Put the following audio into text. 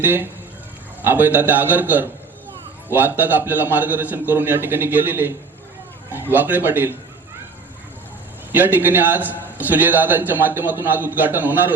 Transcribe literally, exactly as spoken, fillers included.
ते अभय तात्या आगरकर व आत्ताच आपल्याला मार्गदर्शन करून या ठिकाणी गेलेले वाकळे पाटील या ठिकाणी आज सुजय दादांच्या माध्यमातून आज उद्घाटन होणार.